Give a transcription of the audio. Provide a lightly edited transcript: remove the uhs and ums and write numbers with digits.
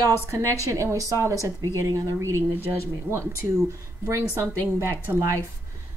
Y'all's connection, and we saw this at the beginning of the reading, the Judgment, wanting to bring something back to life.